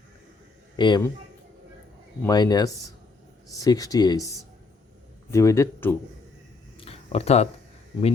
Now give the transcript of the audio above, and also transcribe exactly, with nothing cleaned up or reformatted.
M minus sixty H divided two অর্থাৎ।